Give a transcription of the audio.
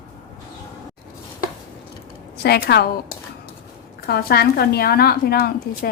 ใส่ข้าวสารข้าวเหนียวเนาะพี่น้องที่แช่